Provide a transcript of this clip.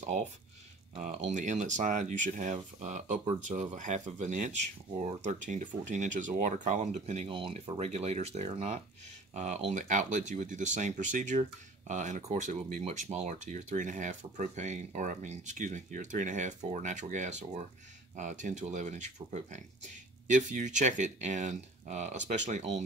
Off. On the inlet side, you should have upwards of a half of an inch or 13 to 14 inches of water column, depending on if a regulator's there or not. On the outlet, you would do the same procedure, and of course it will be much smaller to your 3.5 for propane, or I mean, excuse me, your 3.5 for natural gas, or 10 to 11 inches for propane. If you check it, and especially on